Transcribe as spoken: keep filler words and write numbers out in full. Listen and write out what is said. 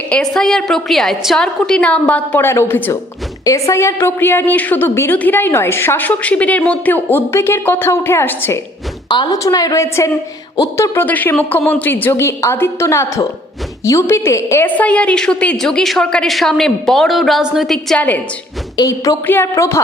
SIR প্রক্রিয়ায় চার কোটি নাম বাদ পড়ার অভিযোগ। এসআইআর প্রক্রিয়া নিয়ে শুধু বিরোধীরাই নয়, শাসক শিবিরের মধ্যেও উদ্বেগের কথা উঠে আসছে। আলোচনায় রয়েছেন উত্তরপ্রদেশের মুখ্যমন্ত্রী যোগী আদিত্যনাথ। ইউপিতে এসআইআর ইস্যুতে যোগী সরকারের সামনে বড় রাজনৈতিক চ্যালেঞ্জ। এই প্রক্রিয়ার প্রভাব।